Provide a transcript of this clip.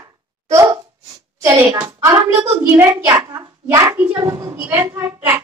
तो चलेगा। अब हम लोग को गिवन क्या था, याद कीजिए, हम लोग को गिवन था।